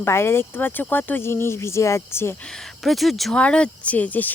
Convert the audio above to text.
বাইরে দেখতে পাচ্ছ কত জিনিস ভিজে যাচ্ছে, প্রচুর ঝড় হচ্ছে যে।